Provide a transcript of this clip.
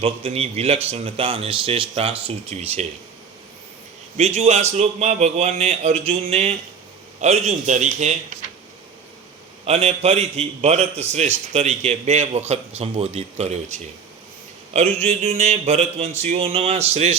ભક્તની વિલક્ષણતા અને શ્રેષ્ઠતા સૂચવી છે. બીજું, આ શ્લોકમાં ભગવાને અર્જુનને અર્જુન તરીકે અને ફરીથી ભરત શ્રેષ્ઠ તરીકે બે વખત સંબોધિત કર્યો છે. અર્જુને ભરતવંશીઓમાં શ્રેષ્ઠ.